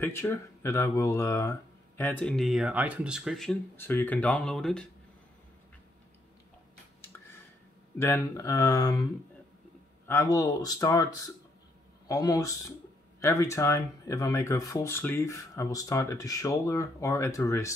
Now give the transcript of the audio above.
Picture that I will add in the item description so you can download it. Then I will start almost every time if I make a full sleeve, I will start at the shoulder or at the wrist.